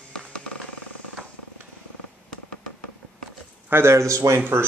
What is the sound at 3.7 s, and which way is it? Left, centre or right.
Speech, right.